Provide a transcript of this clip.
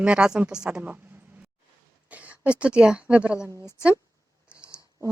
Ми разом посадимо. Ось тут я вибрала місце.